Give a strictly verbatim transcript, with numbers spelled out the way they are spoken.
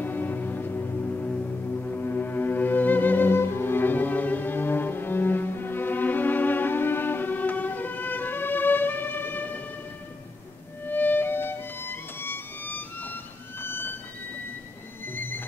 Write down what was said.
(no speech)